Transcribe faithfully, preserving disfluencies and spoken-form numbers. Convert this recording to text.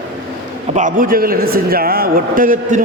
அப்போ அபூஜஹல் என்ன செஞ்சான்? ஒட்டகத்தின்.